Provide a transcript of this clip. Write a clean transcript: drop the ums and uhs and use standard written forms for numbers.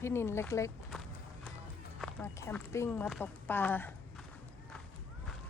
พี่นินเล็กๆ มาแคมปิ้งมาตกปลา